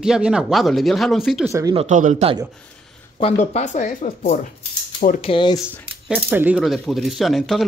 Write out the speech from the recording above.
Bien aguado, le di el jaloncito y se vino todo el tallo. Cuando pasa eso es porque es peligro de pudrición. Entonces